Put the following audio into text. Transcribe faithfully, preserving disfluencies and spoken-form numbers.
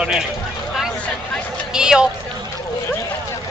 Heel.